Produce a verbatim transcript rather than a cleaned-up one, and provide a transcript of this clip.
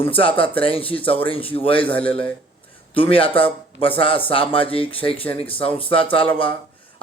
तुमचं आता त्र्याऐंशी चौऱ्याऐंशी वय झालेलं आहे. तुम्ही आता बसा, सामाजिक शैक्षणिक संस्था चालवा.